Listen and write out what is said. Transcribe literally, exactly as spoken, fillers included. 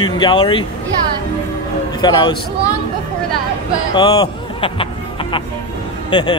Student gallery? Yeah. You thought I was long before that, but oh.